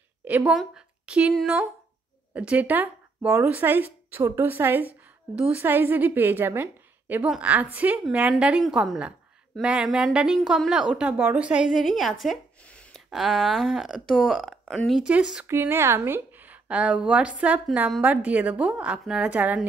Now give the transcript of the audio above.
এবং কিন্ন যেটা বড় সাইজ ছোট সাইজ দু সাইজেরই পেয়ে যাবেন। এবং আছে ম্যান্ডারিন কমলা, ম্যান্ডারিন কমলা ওটা বড় সাইজেরই আছে। তো নিচের স্ক্রিনে আমি হোয়াটসঅ্যাপ নাম্বার দিয়ে দেবো, আপনারা যারা।